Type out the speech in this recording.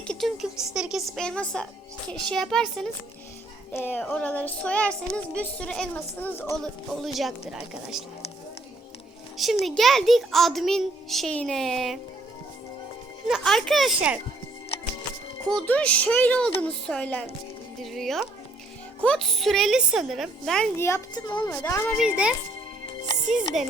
Tüm kültistleri kesip elmasa şey yaparsanız, oraları soyarsanız bir sürü elmasınız olacaktır arkadaşlar. Şimdi geldik admin şeyine. Şimdi arkadaşlar, kodun şöyle olduğunu söylendiriyor. Kod süreli sanırım. Ben yaptım, olmadı ama bir de siz de.